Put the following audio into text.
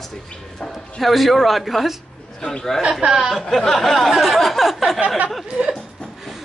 How was your ride, guys? It's going great.